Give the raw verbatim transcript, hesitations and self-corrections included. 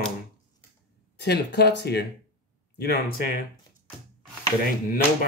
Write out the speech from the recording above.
Ten of Cups here. You know what I'm saying? But ain't nobody.